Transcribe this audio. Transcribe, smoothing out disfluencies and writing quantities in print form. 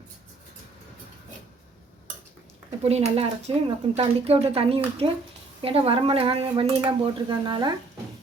இந்த பொடி நல்லா அரைச்சி கொஞ்சம் லிக்விட்டை தண்ணி விட்டு, ஏன்னா வரமிளகாய் மல்லியெல்லாம் போட்டிருக்கறனால.